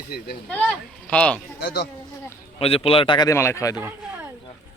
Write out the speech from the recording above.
হ্যাঁ, ওই যে পোলার টাকা দিয়ে মালাই খাওয়াই দেবো।